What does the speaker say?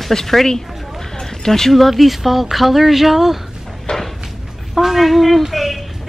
That's pretty. Don't you love these fall colors, y'all? Oh.